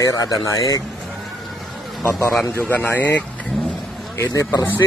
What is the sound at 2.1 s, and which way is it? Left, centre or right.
Speech, left.